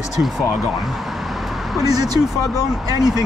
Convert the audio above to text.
It's too far gone. But is it too far gone? Anything